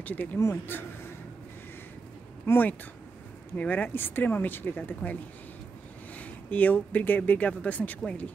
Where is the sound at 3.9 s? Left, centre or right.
Left.